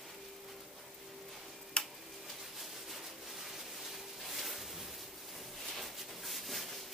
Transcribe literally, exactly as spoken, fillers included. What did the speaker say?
(no speech)